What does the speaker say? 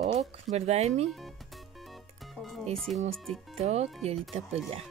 ¿Verdad, Emi? Hicimos TikTok y ahorita pues ya.